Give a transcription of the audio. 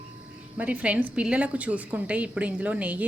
మరి ఫ్రెండ్స్, పిల్లలకు చూసుకుంటే ఇప్పుడు ఇందులో నెయ్యి